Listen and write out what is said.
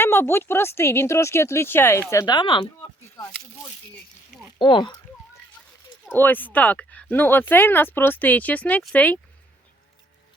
Мабуть, простий, він трошки відрізняється, да, мам? Трошки, Катю, дольки які, трошки. О, ось так. Ну, оцей в нас простий чесник, цей.